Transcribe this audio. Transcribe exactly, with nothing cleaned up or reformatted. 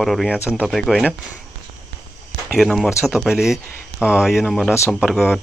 यहाँ छन् तपाईँको हैन, यो नम्बर छ, तपाईँले यो नम्बरमा सम्पर्क।